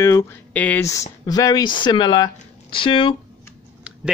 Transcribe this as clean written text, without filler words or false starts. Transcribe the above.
Is very similar to